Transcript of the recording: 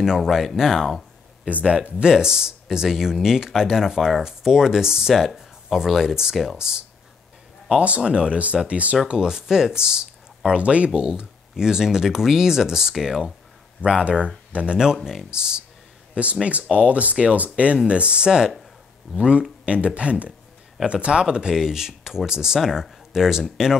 Know right now is that this is a unique identifier for this set of related scales. Also notice that the circle of fifths are labeled using the degrees of the scale rather than the note names. This makes all the scales in this set root independent. At the top of the page, towards the center, there's an